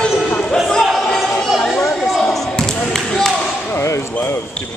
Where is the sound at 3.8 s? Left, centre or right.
Left.